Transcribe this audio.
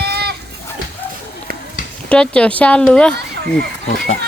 67 lus.